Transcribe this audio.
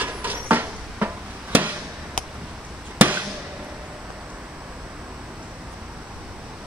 (no speech)